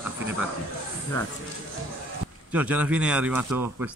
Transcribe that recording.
A fine partita. Grazie. Giorgio, alla fine è arrivato questo.